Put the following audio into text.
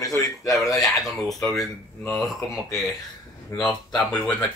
La verdad ya no me gustó bien, no, como que no está muy buena.